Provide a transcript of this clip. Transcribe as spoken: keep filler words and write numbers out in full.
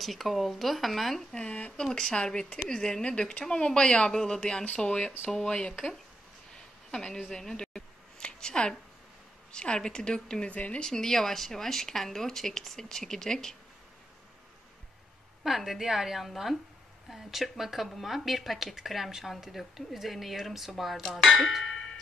Dakika oldu. Hemen e, ılık şerbeti üzerine dökeceğim ama bayağı bir ılıdı, yani soğuğa, soğuğa yakın. Hemen üzerine dök. Şer, şerbeti döktüm üzerine. Şimdi yavaş yavaş kendi o çek, çekecek. Ben de diğer yandan e, çırpma kabıma bir paket krem şanti döktüm. Üzerine yarım su bardağı süt.